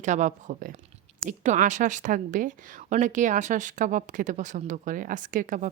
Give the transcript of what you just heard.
কাবাব হবে, একটু আশ্বাস থাকবে। অনেকে আশ্বাস কাবাব খেতে পছন্দ করে। আজকের কাবাব।